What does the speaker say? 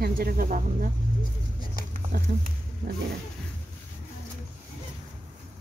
Pəncərə qabağında. Baxın, belə.